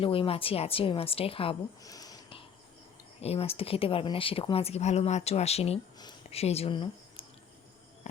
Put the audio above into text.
ওই মাছই আছে, ওই মাছটাই খাওয়াবো। এই মাছ তো খেতে পারবে না, সেরকম আজকে ভালো মাছও আসেনি সেই জন্য।